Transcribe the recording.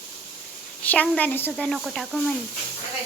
शेंगदाणे सुद्धा नको टाकू म्हणे.